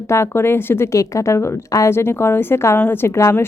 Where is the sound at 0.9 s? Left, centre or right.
Left.